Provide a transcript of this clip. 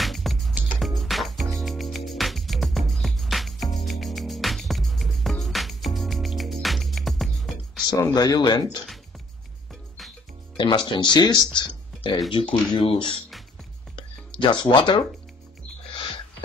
Some diluent. I must insist, you could use just water.